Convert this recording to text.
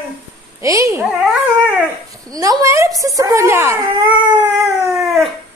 Hein? Não era pra você se molhar.